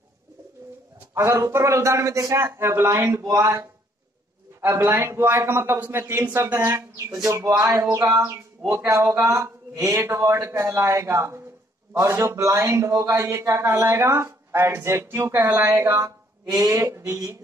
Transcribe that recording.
अगर ऊपर वाले उदाहरण में देखा a blind boy, a blind boy का मतलब उसमें तीन शब्द हैं, तो जो बॉय होगा वो क्या होगा, हेड वर्ड कहलाएगा, और जो ब्लाइंड होगा ये क्या कहलाएगा, एडजेक्टिव कहलाएगा। AD।